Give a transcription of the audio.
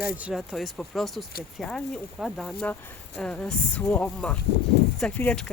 Widać, że to jest po prostu specjalnie układana słoma. Za chwileczkę.